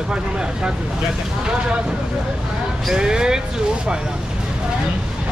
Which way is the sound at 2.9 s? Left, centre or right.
Centre.